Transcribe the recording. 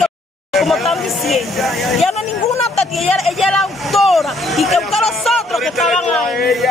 Como están diciendo, ella no es ninguna testigo, ella es la autora y que busca a los otros que estaban ahí.